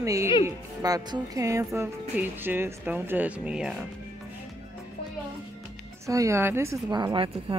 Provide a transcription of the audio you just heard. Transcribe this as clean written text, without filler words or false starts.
Need about 2 cans of peaches. Don't judge me, y'all. So y'all, this is why I like to come.